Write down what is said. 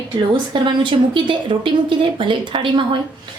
Close કરવાનું છે. મૂકી દે, રોટી મૂકી દે, ભલે થાળીમાં હોય.